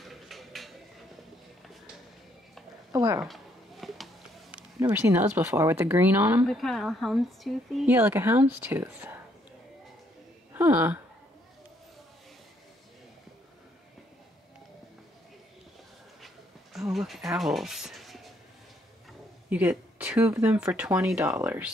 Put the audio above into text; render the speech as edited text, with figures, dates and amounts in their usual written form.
Oh, wow. I've never seen those before with the green on them. They're kind of houndstoothy. Yeah, like a houndstooth. Huh. Oh, look, owls. You get two of them for $20.